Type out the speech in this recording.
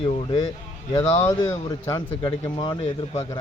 ஏதாவது ஒரு சான்ஸு கிடைக்குமான்னு எதிர்பார்க்குற.